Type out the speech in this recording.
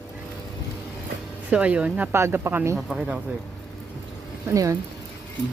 So ayun, napaaga pa kami. Napakita ko sa'yo. Ano yun?